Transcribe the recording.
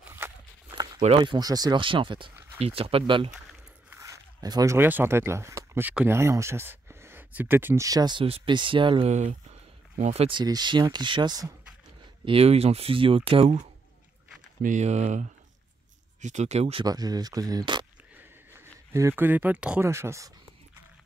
Ou alors ils font chasser leurs chiens en fait. Ils tirent pas de balles. Il faudrait que je regarde sur internet là. Moi je connais rien en chasse. C'est peut-être une chasse spéciale où en fait c'est les chiens qui chassent. Et eux ils ont le fusil au cas où. Mais juste au cas où, je sais pas, je connais pas trop la chasse.